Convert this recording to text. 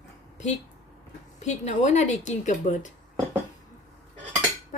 พริก พริกนะโอ้ยน่าดีกินเกือบเบิด